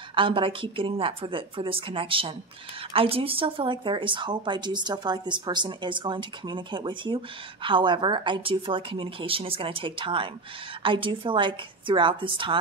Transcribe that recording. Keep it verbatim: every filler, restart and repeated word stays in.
Um, but I keep getting that for the for this connection. I do still feel like there is hope. I do still feel like this person is going to communicate with you. However, I do feel like communication is gonna take time. I do feel like throughout this time,